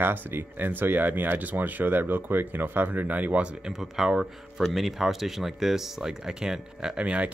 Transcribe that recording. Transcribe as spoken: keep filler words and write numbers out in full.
Capacity. And so yeah, I mean, I just want to show that real quick. You know, five hundred ninety watts of input power for a mini power station like this. Like I can't, I mean, I